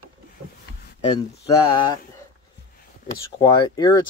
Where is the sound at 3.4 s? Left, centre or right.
Centre.